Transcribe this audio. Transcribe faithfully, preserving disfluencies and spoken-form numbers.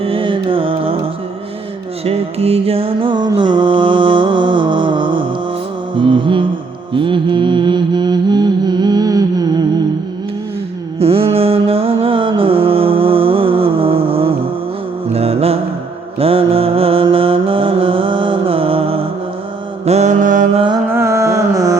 না, সে কি জানো না? হুম হুম হুম হুম হুম হুম লা লা লা লা লা লা লা লা লা লা লা লা লা লা।